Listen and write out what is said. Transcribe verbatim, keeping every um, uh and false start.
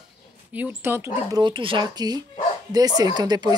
E o tanto de broto já que desceu. Então, depois